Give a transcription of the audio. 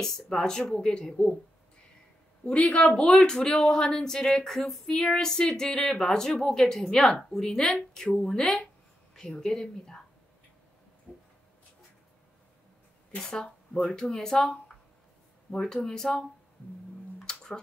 마주보게 되고 우리가 뭘 두려워하는지를 그 fears들을 마주보게 되면 우리는 교훈을 배우게 됩니다. 됐어? 뭘 통해서? 뭘 통해서? 그렇죠.